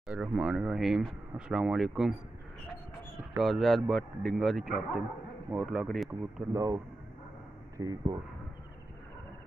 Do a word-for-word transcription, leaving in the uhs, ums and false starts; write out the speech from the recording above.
रहमान रहीम। अस्सलाम वालेकुम। उस्ताद ज़ैद भट्ट डिंगा दी छत ते मोहर लग रही है कबूतर। लो ठीक हो।